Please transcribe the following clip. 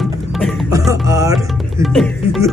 8।